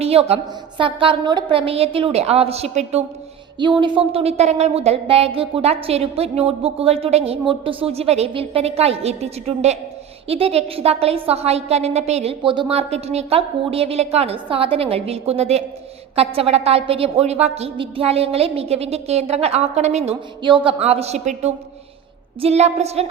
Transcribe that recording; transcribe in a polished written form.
യോഗം സർക്കാരിനോട് പ്രമേയത്തിലൂടെ ആവശ്യപ്പെട്ടു. യൂണിഫോം തുണിത്തരങ്ങൾ മുതൽ ബാഗ്, കുട, ചെരുപ്പ്, നോട്ട്ബുക്കുകൾ തുടങ്ങി മൊട്ടുസൂചി വരെ വിൽപ്പനയ്ക്കായി എത്തിച്ചിട്ടുണ്ട്. ഇത് രക്ഷിതാക്കളെ സഹായിക്കാനെന്ന പേരിൽ പൊതുമാർക്കറ്റിനേക്കാൾ കൂടിയ വിലക്കാണ് സാധനങ്ങൾ വിൽക്കുന്നത്. കച്ചവട താൽപര്യം ഒഴിവാക്കി വിദ്യാലയങ്ങളെ മികവിന്റെ കേന്ദ്രങ്ങൾ ആക്കണമെന്നും യോഗം ആവശ്യപ്പെട്ടു. ജില്ലാ പ്രസിഡന്റ്.